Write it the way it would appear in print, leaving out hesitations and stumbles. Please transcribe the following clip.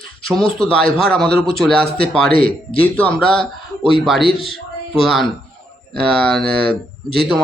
সমস্ত দায়ভার আমাদের উপর চলে আসতে পারে, যেহেতু আমরা ওই বাড়ির প্রধান, যেহেতু।